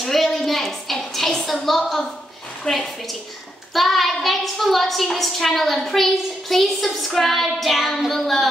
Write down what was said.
Really nice. It tastes a lot of grapefruity. Bye. Thanks for watching this channel and please, please subscribe down below.